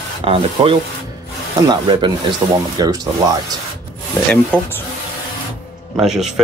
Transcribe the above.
and a coil, and that ribbon is the one that goes to the light. The input measures